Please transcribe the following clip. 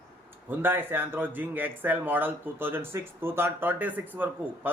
Hyundai Santro Xing XL model 2006, 2026 వరకు.